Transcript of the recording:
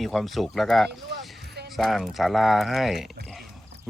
มีความสุขแล้วก็ สร้างศาลาให้